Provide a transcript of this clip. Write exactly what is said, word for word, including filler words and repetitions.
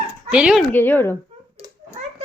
Geliyorum geliyorum.